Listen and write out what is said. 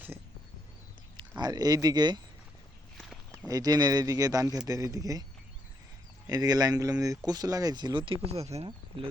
আর এইদিকে এই ট্রেনের এইদিকে ধান খেতের এইদিকে এদিকে লাইনগুলোর মধ্যে কচু লাগাইছে, লতি কচু আছে না?